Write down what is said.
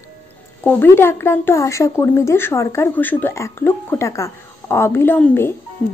Covid আক্রান্ত আশা কর্মীদের সরকার ঘোষিত 1 লক্ষ টাকা অবিলম্বে।